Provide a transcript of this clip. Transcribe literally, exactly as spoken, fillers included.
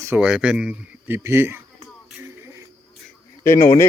สวยเป็นอีพิ ยายหนูนี่.